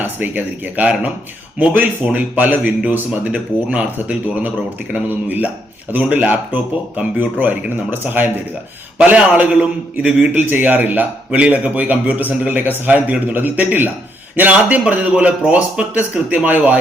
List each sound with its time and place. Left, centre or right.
0.0 s speech: right